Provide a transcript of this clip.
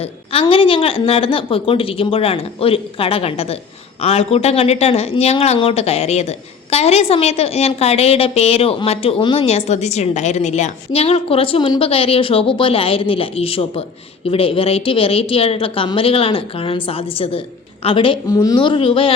അങ്ങനെ ഞങ്ങൾ നടന്ന് പോയിക്കൊണ്ടിരിക്കുമ്പോഴാണ് ഒരു കട കണ്ടത്. ആൾക്കൂട്ടം കണ്ടിട്ടാണ് ഞങ്ങൾ അങ്ങോട്ട് കയറിയത്. കയറിയ സമയത്ത് ഞാൻ കടയുടെ പേരോ മറ്റോ ഒന്നും ഞാൻ ശ്രദ്ധിച്ചിട്ടുണ്ടായിരുന്നില്ല. ഞങ്ങൾ കുറച്ച് മുൻപ് കയറിയ ഷോപ്പ് പോലെ ആയിരുന്നില്ല ഈ ഷോപ്പ്. ഇവിടെ വെറൈറ്റി വെറൈറ്റി ആയിട്ടുള്ള കമ്മലുകളാണ് കാണാൻ സാധിച്ചത്. അവിടെ 300 രൂപയാണ്.